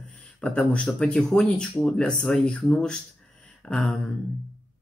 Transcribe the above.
Потому что потихонечку для своих нужд.